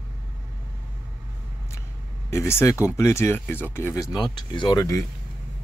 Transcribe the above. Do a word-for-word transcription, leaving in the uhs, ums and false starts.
If you say complete here, it's okay. If it's not, it's already.